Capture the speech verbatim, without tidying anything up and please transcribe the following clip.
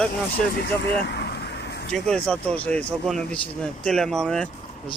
Żegnam się, widzowie. Dziękuję za to, że jest ogólnym wyświetleń tyle mamy.